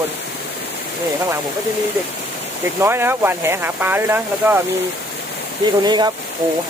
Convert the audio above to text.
นี่ข้างหลังผมก็จะมีเด็กเด็กน้อยนะครับหว่านแหหาปลาด้วยนะ แล้วก็มี พี่คนนี้ครับโอ้